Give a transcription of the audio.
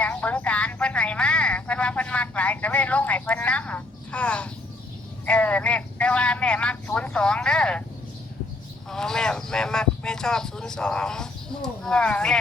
ยังบึงการเพิ่นให้มาเพิ่นว่าเพิ่นมักหลายก็เลยลงให้เพิ่นนำ ค่ะ เออเลขแต่ว่าแม่มัก02เด้อ อ๋อแม่มักแม่ชอบ02 เออเล